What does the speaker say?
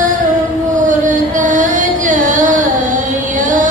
المرتجى.